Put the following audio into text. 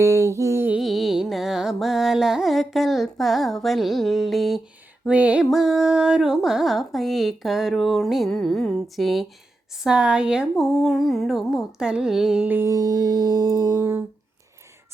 వేయి నామాల కల్పవల్లి వేమారు మాపై కరుణించి సాయము ఉండుము తల్లి.